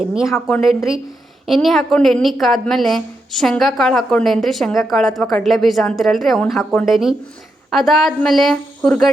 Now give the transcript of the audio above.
ಎಣ್ಣೆ ಹಾಕ್ಕೊಂಡೇನಿ ರೀ. ಎಣ್ಣೆ ಹಾಕ್ಕೊಂಡು ಎಣ್ಣೆ ಕಾದ್ಮೇಲೆ ಶೇಂಗಾ ಕಾಳು ಹಾಕ್ಕೊಂಡೇನಿ ರೀ. ಶೇಂಗಾ ಕಾಳು ಅಥವಾ ಕಡಲೆ ಬೀಜ ಅಂತೀರಲ್ರಿ, ಅವ್ನ ಹಾಕ್ಕೊಂಡೇನಿ. ಅದಾದಮೇಲೆ.